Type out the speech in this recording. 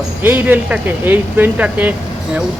এই রেলটাকে, এই ট্রেনটাকে।